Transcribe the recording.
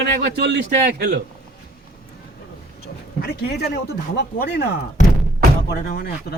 একবার 40 টাকা খেলো। আরে কে জানে, ও তো ধাওয়া করে না। ধাওয়া করে না মানে এতটা।